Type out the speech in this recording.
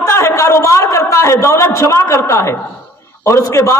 है, कारोबार करता है, दौलत जमा करता है और उसके बाद।